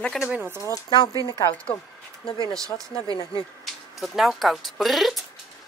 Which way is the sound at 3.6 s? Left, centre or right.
Centre.